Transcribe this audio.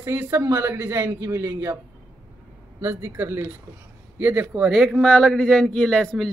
ये सब में अलग डिजाइन की मिलेंगी आपको। नजदीक कर ले इसको। ये देखो, हर एक में अलग डिजाइन की ये लेस मिल।